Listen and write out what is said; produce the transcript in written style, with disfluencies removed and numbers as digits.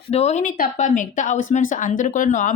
రోహిణి తప్ప మిగతా హౌస్మేట్స్ అందరూ కూడా.